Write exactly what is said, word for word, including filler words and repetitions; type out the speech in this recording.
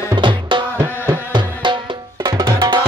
का है।